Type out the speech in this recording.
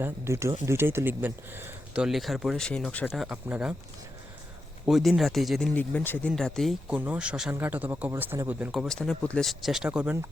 দুইটাই তো লিখবেন। তো লেখার পরে সেই নকশাটা আপনারা ওই দিন রাতেই, যেদিন লিখবেন সেদিন রাতেই কোনো শ্মশানঘাট অথবা কবরস্থানে পুঁতবেন। কবরস্থানে পুঁতলে চেষ্টা করবেন।